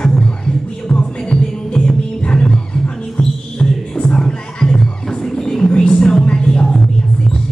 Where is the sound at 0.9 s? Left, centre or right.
Left.